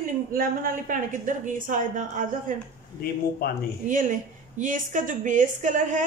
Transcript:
Lemon वाली भैन किधर गई? सायदा आजा फिर। नींबू पानी। ये ले, ये इसका जो बेस कलर है।